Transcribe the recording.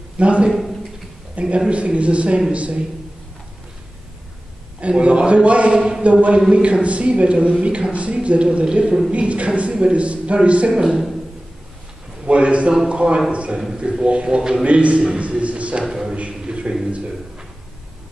Nothing and everything is the same, you say. And the way we conceive it, or the me conceives it, or the different me's conceive it, is very similar. Well, it's not quite the same, because what the me sees is the separation between the two.